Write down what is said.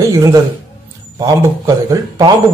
இருந்தது. பாம்பு கதைகள், பாம்பு.